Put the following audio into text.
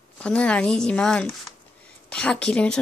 거는 아니지만 다 기름에.